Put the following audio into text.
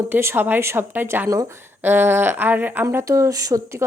মধ্যে সবাই সবটা জানো। আর আমরা তো সত্যি।